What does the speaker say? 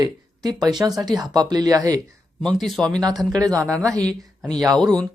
ती पैशांसाठी हपापलेली आहे, मग ती स्वामीनाथांकडे जाणार नाही आणि यावरून.